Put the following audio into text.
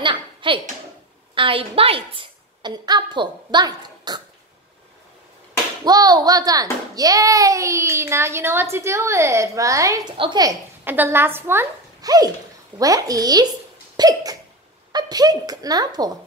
Now, hey, I bite an apple. Bite. Whoa, well done. Yay! Now you know what to do it, right? Okay, and the last one. Hey, where is pick? I pick an apple.